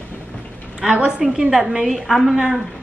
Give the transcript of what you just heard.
I was thinking that maybe I'm gonna